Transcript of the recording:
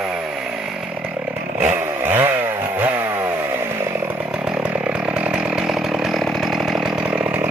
(no speech)